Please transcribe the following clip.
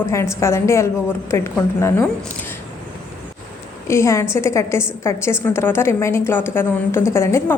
Hands కాదండి, elbow వరకు పెట్టుకుంటున్నాను. ఈ హ్యాండ్స్ అయితే కట్ చేసుకున్న తర్వాత రిమైనింగ్ క్లాత్ కదా ఉంటుంది కదండి, మా